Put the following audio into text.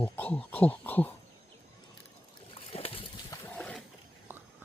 커, 커, 커.